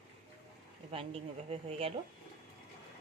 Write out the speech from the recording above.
Binding এভাবে হয়ে গেল।